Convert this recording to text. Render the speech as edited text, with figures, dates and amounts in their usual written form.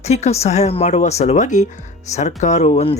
ಆರ್ಥಿಕ ಸಹಾಯ ಮಾಡುವ ಸಲುವಾಗಿ ಸರ್ಕಾರವು ಒಂದು.